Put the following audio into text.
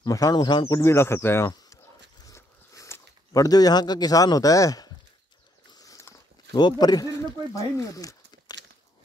मसान वसान कुछ भी रख सकते हैं यहाँ पर। जो यहाँ का किसान होता है वो दिल में कोई भय नहीं होता।